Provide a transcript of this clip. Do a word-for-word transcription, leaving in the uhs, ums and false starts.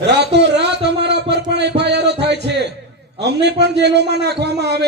રાતો રાત અમારા પર પણ એફઆઈઆર થાય છે, અમને પણ જેલોમાં નાખવામાં આવે.